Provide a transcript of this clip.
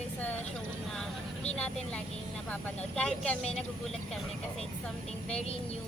Sa show na hindi natin laging napapanood. Kahit kami, nagugulat kami kasi it's something very new.